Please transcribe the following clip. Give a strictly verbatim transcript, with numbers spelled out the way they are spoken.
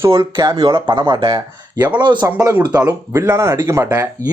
Role கேமியோல பண்ண மாட்டேன். எவ்வளவு சம்பளம் கொடுத்தாலும் வில்லனா நடிக்க மாட்டேன்.